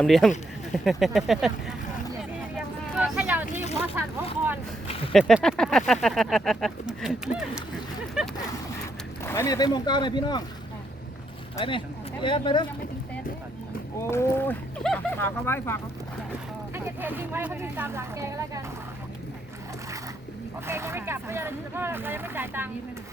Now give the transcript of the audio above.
เหลี่ยม เขย่าทีหัวสั่นหัวคอน ไปแม่ไปมองเก้าไหมพี่น้อง ไปไหมเอ๊ะไปเด้อ โอ้ยฝากเขาไว้ฝากเขา ให้แกเททิ้งไว้เขาวิ่งตามหลังแกก็แล้วกัน โอเคยังไม่กลับเพราะเรายังไม่จ่ายตังค์